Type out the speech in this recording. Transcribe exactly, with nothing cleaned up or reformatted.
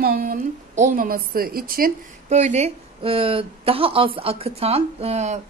Olmaması için böyle e, daha az akıtan e,